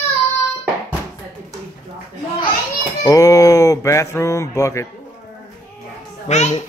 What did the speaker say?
Oh, bathroom bucket.